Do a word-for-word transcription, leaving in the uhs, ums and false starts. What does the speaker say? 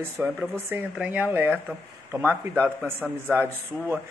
Isso é para você entrar em alerta, tomar cuidado com essa amizade sua.